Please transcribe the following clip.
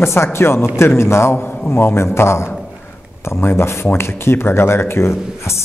Começar aqui, ó, no terminal. Vamos aumentar o tamanho da fonte aqui para a galera que